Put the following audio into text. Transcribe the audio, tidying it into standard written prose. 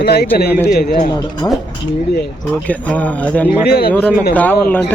చెప్తున్నాడు. ఓకే, అదే అనమాట. ఎవరన్నా కావాలంటే.